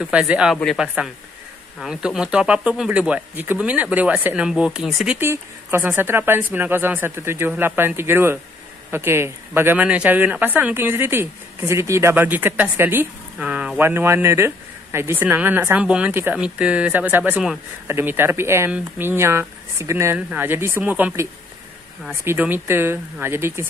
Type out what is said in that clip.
5ZR boleh pasang. Untuk motor apa-apa pun boleh buat. Jika berminat boleh WhatsApp nombor King CDT 0189017832. Okey, bagaimana cara nak pasang King CDT? King CDT dah bagi kertas sekali. Warna-warna dia. Jadi senang lah nak sambung nanti kat meter sahabat-sahabat semua. Ada meter RPM, minyak, signal. Jadi semua komplit. Speedometer. Jadi King